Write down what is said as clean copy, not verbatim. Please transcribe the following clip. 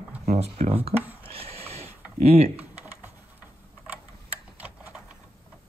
У нас пленка. И